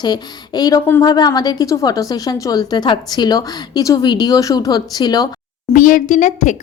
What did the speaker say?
এই রকমভাবে আমাদের কিছু ফটো সেশন চলতে থাকছিল, কিছু ভিডিও শ্যুট হচ্ছিল। বিয়ের দিনের থেকে।